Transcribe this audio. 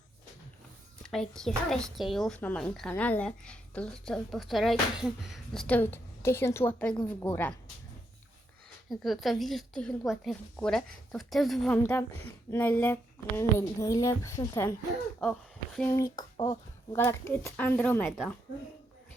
A jak jesteście już na moim kanale, to postarajcie się zostawić 1000 łapek w górę. Jak zostawicie 1000 łapek w górę, to wtedy wam dam najlepszy ten filmik o galaktyce Andromeda.